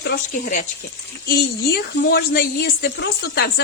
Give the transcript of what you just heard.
Трошки гречки. І їх можна їсти просто так.